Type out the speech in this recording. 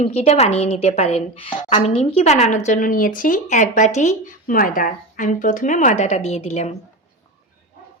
নিমকিটা বানিয়ে নিতে পারেন। আমি নিমকি বানানোর জন্য নিয়েছি এক বাটি ময়দা। আমি প্রথমে ময়দাটা দিয়ে দিলাম।